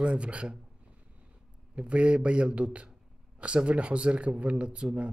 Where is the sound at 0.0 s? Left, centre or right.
Right.